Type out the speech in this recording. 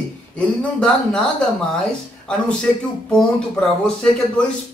Ele não dá nada mais a não ser que o ponto para você, que é 2.